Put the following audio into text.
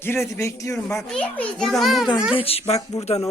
Gir hadi, bekliyorum bak. Buradan buradan geç. Bak buradan.